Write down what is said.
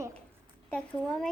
แต่คือว่าไม่